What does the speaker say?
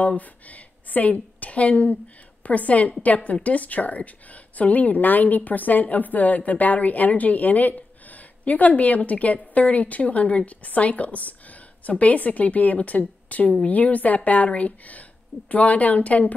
Say 10% depth of discharge, so leave 90% of the battery energy in it, you're going to be able to get 3,200 cycles. So basically be able to use that battery, draw down 10%